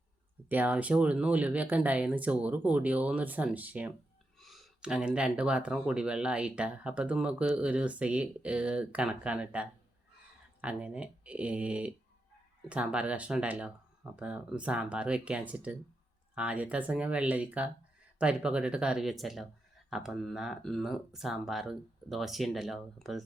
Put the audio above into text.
അത്യാവശ്യം ഉഴുന്നും ഉലുവയൊക്കെ ഉണ്ടായിരുന്നു. ചോറ് കൂടിയോന്നൊരു സംശയം. അങ്ങനെ 2 പാത്രം കുടിവെള്ളമായിട്ടാ. അപ്പോൾ ഇത് നമുക്ക് ഒരു ദിവസത്തേക്ക് കണക്കാണ് കേട്ടാ. അങ്ങനെ സാമ്പാർ കഷ്ണം ഉണ്ടല്ലോ, അപ്പോൾ സാമ്പാർ വെക്കാൻ വെച്ചിട്ട് ആദ്യത്തെ ദിവസം ഞാൻ വെള്ളരിക്ക പരിപ്പൊക്കെ ഇട്ടിട്ട് കറി വെച്ചല്ലോ. അപ്പം ഇന്ന് സാമ്പാർ ദോശയുണ്ടല്ലോ. അപ്പോൾ.